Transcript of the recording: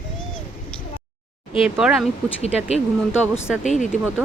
এরপর আমি পুচকিটাকে ঘুমন্ত অবস্থাতেই রীতিমতো